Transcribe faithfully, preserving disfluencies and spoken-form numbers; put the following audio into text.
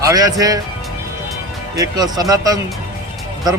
આવ્યા છે. એક સનાતન ધર્મ.